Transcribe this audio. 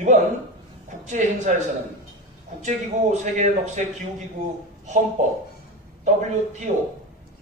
이번 국제행사에서는 국제기구 세계녹색기후기구 헌법, WTO,